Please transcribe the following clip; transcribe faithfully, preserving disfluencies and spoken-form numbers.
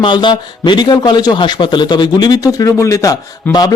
Malda medical college ও হাসপাতালে। তবে গুলিবিদ্ধ তৃণমূল নেতা বাবলা।